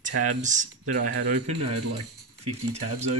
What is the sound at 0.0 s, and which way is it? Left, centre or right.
Speech, right.